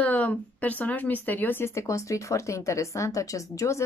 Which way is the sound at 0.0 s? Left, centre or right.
Centre.